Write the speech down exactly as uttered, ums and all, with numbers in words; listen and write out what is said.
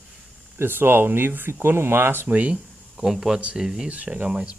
Pessoal, o nível ficou no máximo aí, como pode ser visto. Chegar mais